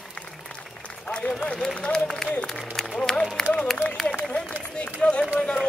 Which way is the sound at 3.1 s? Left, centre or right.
Centre.